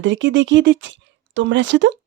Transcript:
তোমাদেরকে দেখিয়ে দিচ্ছি, তোমরা শুধু।